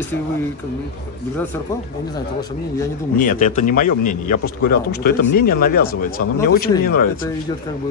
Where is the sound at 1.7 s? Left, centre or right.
Centre.